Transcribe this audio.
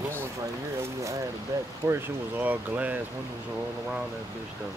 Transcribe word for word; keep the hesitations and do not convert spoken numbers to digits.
Room was right here. We I had a back porch. It was all glass windows all around that bitch though.